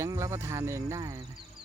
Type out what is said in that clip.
ยงรับประทานเองได้